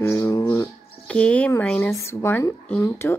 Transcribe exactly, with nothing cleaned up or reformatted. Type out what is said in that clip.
K minus one into.